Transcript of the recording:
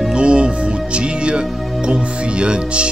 Novo dia confiante.